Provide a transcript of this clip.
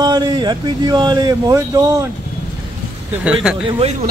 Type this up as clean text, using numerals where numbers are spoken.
Happy Diwali, Mohit Don. Mohit.